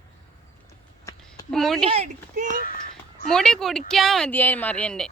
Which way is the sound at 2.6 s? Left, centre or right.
Left.